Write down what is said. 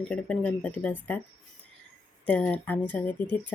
इकडे पण गणपती बसतात. तर आम्ही सगळे तिथेच.